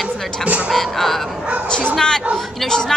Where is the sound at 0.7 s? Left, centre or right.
Centre.